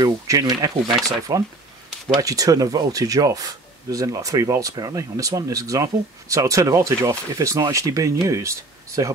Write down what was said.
Real genuine Apple MagSafe one will actually turn the voltage off. There's only like 3 volts apparently on this one, this example. So I'll turn the voltage off if it's not actually being used. So.